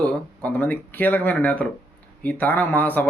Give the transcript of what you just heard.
కొంతమంది కీలకమైన నేతలు ఈ తానా మహాసభ.